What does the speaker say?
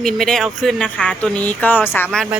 มินไม่ได้เอาขึ้นนะคะ ตัวนี้ก็สามารถมา